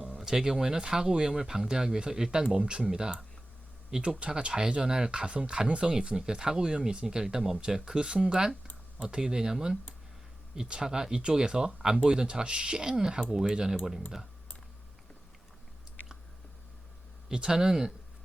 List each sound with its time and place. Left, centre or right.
0.2 s speech: centre
17.2 s speech: centre